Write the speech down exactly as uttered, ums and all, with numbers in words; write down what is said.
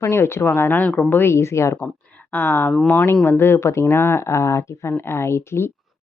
பண்ணி வச்சுருவாங்க. அதனால் எனக்கு ரொம்பவே ஈஸியாக இருக்கும். மார்னிங் வந்து பார்த்திங்கன்னா டிஃபன் இட்லி.